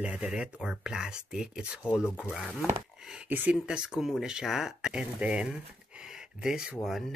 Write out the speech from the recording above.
Leatherette or plastic. It's hologram. Isintas ko muna siya. And then, this one.